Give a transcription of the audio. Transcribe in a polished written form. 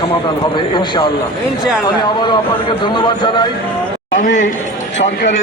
সমাধান হবে ইনশাআল্লাহ। আমি আবারও আপনাদেরকে ধন্যবাদ জানাই। আমি সরকারের।